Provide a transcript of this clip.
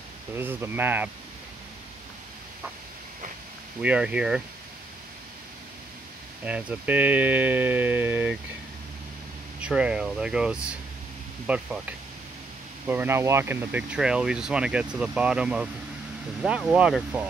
So this is the map. We are here. And it's a big trail that goes buttfuck. But we're not walking the big trail. We just want to get to the bottom of that waterfall.